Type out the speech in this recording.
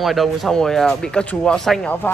Ngoài đồng xong rồi bị các chú áo xanh áo vàng.